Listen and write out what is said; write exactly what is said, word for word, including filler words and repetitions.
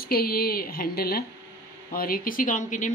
इसके ये हैंडल है और ये किसी काम की नहीं।